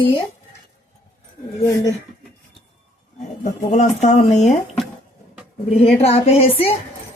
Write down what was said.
ఇదిగోండి పొగలు వస్తూ ఉన్నాయి. ఇప్పుడు హీటర్ ఆపేసి.